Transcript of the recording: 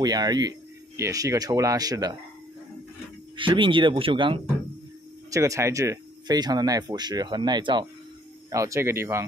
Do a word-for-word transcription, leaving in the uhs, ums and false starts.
不言而喻，也是一个抽拉式的食品级的不锈钢，这个材质非常的耐腐蚀和耐造。然后这个地方。